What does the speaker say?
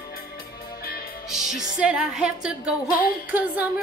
She said I have to go home 'cause I'm